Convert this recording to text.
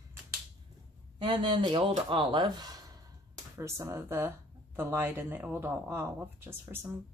And then the Old Olive for some of the light in the Old Olive, just for some